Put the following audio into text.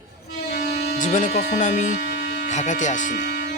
জীবনে কখনো আমি ঢাকাতে আসি না।